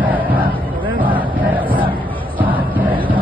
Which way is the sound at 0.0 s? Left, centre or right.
Right.